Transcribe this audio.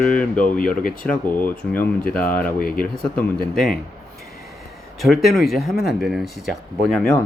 뭐 여러 개 칠하고 중요한 문제다라고 얘기를 했었던 문제인데, 절대로 이제 하면 안 되는 시작 뭐냐면.